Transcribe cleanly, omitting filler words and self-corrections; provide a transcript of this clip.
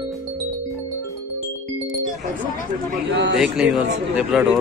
देख लें viewers, Labrador.